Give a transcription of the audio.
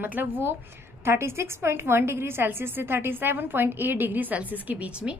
मतलब वो 36.1 degree Celsius से 37.8 डिग्री सेल्सियस के बीच में।